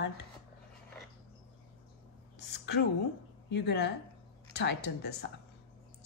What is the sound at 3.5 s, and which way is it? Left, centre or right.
A woman's voice, left.